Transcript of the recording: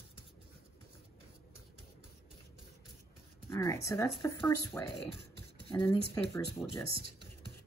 All right, so that's the first way. And then these papers will just